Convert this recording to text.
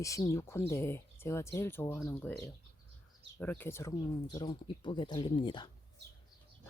16호인데 제가 제일 좋아하는 거예요. 이렇게 저렁저렁 이쁘게 달립니다.